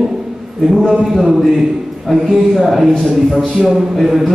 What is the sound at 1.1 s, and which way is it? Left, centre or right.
Speech, centre.